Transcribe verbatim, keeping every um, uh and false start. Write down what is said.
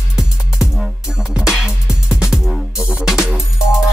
(no speech)